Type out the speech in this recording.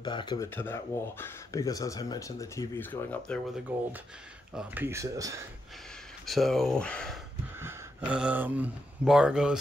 Back of it to that wall, because as I mentioned, the TV is going up there where the gold piece is. So bar goes.